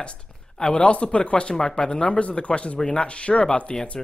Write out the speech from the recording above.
I would also put a question mark by the numbers of the questions where you're not sure about the answer.